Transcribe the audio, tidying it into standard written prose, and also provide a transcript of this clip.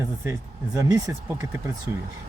За місяць, поки ти працюєш.